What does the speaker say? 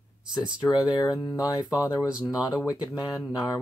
Sister of Aaron, thy father was not a wicked man, nor